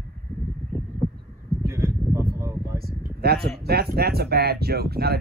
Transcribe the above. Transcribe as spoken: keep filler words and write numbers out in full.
Get it? Buffalo, bison. That's a that's that's a bad joke, not a